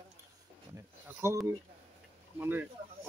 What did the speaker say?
এখন মানে।